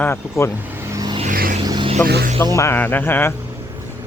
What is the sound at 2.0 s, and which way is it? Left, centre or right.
Speech, left.